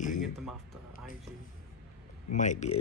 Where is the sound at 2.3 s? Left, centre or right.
Left.